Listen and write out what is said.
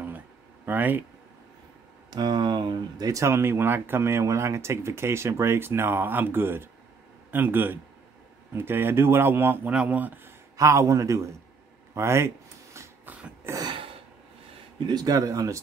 Right? They telling me when I can come in, when I can take vacation breaks. No, I'm good. I'm good. Okay, I do what I want, when I want, how I want to do it. Right? You just got to understand.